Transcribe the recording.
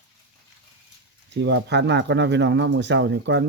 ที่ว่าผ่านมาก็เนาะพี่น้องเนาะมื้อเช้านี่ก่อน